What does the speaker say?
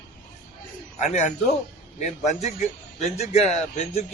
అని అంటూ నేను బెంచ్కి.